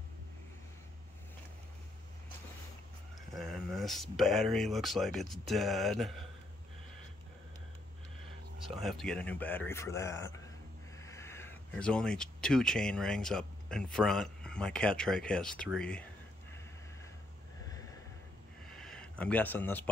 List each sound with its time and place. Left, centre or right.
3.3 s speech: centre
8.6 s a man's voice: centre
18.7 s a sound: centre